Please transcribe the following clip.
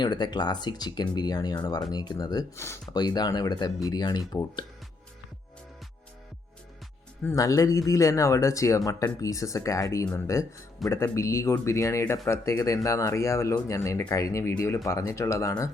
ഇവിടുത്തെ classic chicken ബിരിയാണിയാണ് പറഞ്ഞേക്കുന്നത്. അപ്പോൾ ഇതാണ് ഇവിടുത്തെ ബിരിയാണി പോട്ട്. നല്ല രീതിയിൽ തന്നെ അവിടെ മട്ടൺ പീസസ് ഒക്കെ ആഡ് ചെയ്യുന്നുണ്ട്. ഇവിടുത്തെ ബില്ലി ഗോട്ട് ബിരിയാണിയുടെ പ്രത്യേകത എന്താണെന്ന് അറിയാമല്ലോ, ഞാൻ എന്റെ കഴിഞ്ഞ വീഡിയോയിൽ പറഞ്ഞിട്ടുള്ളതാണ്.